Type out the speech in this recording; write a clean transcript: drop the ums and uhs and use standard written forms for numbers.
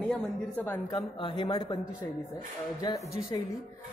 आणि या मंदिरचं बांधकाम हेमाडपंथी शैलीचं आहे, जी शैली.